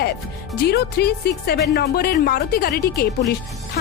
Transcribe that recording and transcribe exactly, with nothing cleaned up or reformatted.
F zero three six seven নম্বরের মারুতি গাড়িটিকে police.